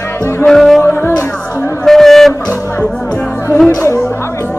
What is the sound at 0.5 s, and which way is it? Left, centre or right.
Music, centre.